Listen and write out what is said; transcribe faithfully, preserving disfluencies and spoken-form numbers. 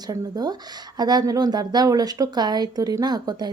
ಸಣ್ಣದು. ಅದಾದಮೇಲೆ ಒಂದು ಅರ್ಧ ಹೋಳಷ್ಟು ಕಾಯಿ ತುರಿನ ಹಾಕೋತಾ.